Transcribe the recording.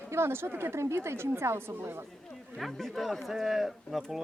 Іване, що таке трембіта і чим ця особлива? Трембіта — це наполовину.